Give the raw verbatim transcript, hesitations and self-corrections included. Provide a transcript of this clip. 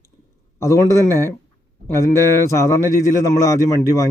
അതുകൊണ്ട് തന്നെ അതിന്റെ സാധാരണ രീതിയിൽ നമ്മൾ ആദ്യം വണ്ടി വാങ്ങി.